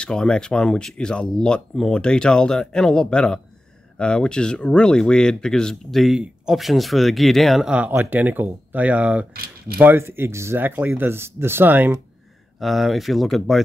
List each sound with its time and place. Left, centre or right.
0.0 s speech: centre
9.3 s speech: right
9.8 s speech: centre